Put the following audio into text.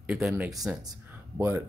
if that makes sense. But